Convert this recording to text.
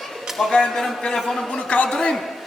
Bakayım benim telefonum bunu kaldırayım.